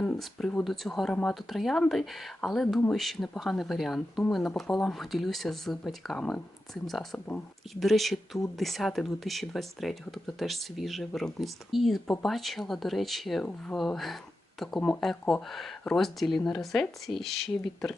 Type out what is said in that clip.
З приводу цього аромату троянди, але думаю, що непоганий варіант. Думаю, напополам поділюся з батьками цим засобом. І, до речі, тут 10 2023, тобто теж свіже виробництво. І побачила, до речі, в такому еко-розділі на розетці ще від